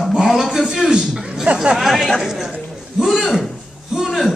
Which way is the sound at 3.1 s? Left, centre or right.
Centre.